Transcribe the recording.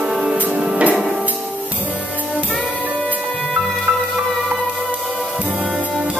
(no speech)